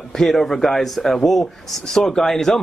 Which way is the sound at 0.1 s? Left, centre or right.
Centre.